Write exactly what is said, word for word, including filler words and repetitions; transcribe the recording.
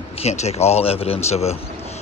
You can't take all evidence of a